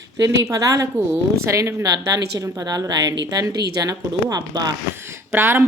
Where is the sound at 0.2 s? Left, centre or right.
Right.